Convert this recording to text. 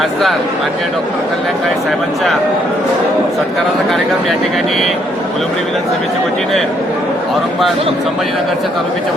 खासदार माननीय डॉक्टर कल्याण काळे साहेबांच्या सत्काराचा कार्यक्रम या ठिकाणी फुलंब्री विधानसभेच्या वतीने औरंगाबाद संभाजीनगरच्या तालुक्याच्या.